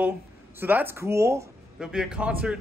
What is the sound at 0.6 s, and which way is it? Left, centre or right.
Speech, centre.